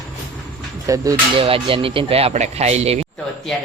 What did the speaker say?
તો દૂધ લેવા ગયા નીતિનભાઈ, આપણે ખાઈ લેવી. તો અત્યારે.